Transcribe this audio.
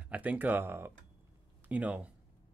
I think, you know,